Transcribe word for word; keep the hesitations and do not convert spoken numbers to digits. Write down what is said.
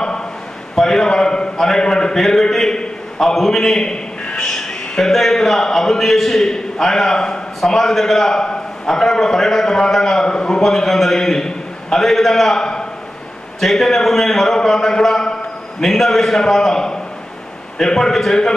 పర్యావరణం అనేటువంటి పేరు పెట్టి ఆ భూమిని పెద్ద ఎత్తున అభివృద్ధి చేసి ఆయన సమాధి దగ్గర అక్కడ కూడా పర్యాటక ప్రాంతంగా రూపొందించడం జరిగింది. అదేవిధంగా చైతన్య భూమి అని మరో ప్రాంతం కూడా నింద వేసిన ప్రాంతం, ఎప్పటికీ చరిత్ర.